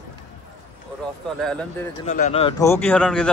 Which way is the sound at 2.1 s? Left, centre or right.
Left.